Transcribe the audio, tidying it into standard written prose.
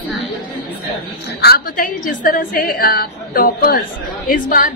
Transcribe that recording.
आप बताइए, जिस तरह से टॉपर्स इस बार।